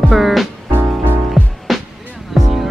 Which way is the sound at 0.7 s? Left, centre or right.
Right.